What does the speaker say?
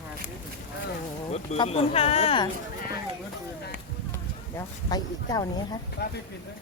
โอ้ขอบคุณค่ะ เดี๋ยวไปอีกเจ้านี้นะคะ